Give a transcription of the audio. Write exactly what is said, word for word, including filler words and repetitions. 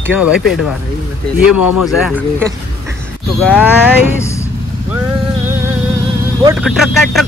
क्यों भाई पेट भर, ये मोमोज है। तो गाइस वो ट्रक है, ट्रक।